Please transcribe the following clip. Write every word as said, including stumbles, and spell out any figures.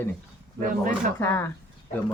นี่ เริ่มเลยค่ะ ค่ะ เริ่ม